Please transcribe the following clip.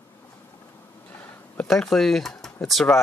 But thankfully, it survived.